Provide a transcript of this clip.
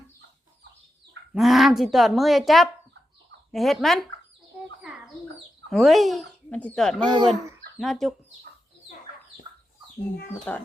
มา มันสิตอดมือ อย่าจับ อย่าเฮ็ดมัน เฮ้ย มันสิตอดมือเพิ่นเนาะจุก บ่ตอด